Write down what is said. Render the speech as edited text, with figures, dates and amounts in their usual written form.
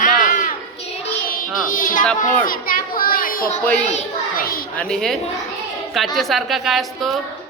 हा, सीताफळ, पपई. हा. आणि हे काचेसारखा काय असतो?